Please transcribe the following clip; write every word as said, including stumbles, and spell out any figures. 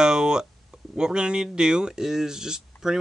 So what we're gonna need to do is just pretty